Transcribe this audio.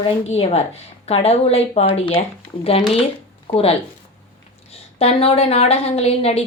முழங்கியவர். கடவுளைப் பாடிய கணீர் குரல். தன்னோடு நாடகங்களில் நடித்த.